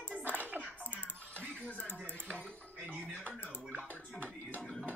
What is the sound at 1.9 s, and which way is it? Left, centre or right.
Dishes, right.